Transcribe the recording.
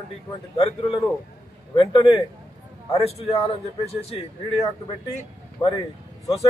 ఇటువంటి దరిద్రులను వెంటనే అరెస్టు చేయాలని చెప్పేసి పీడీ యాక్ట్ పెట్టి మరి సొసైటీ.